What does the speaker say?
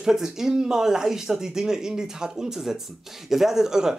Plötzlich immer leichter, die Dinge in die Tat umzusetzen. Ihr werdet Eure